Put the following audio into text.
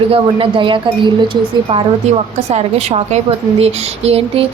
ఉన్న దయాకర్ ఇల్లు చూసి పార్వతి ఒక్కసారిగా షాక్ అయిపోతుంది. ఏంటి?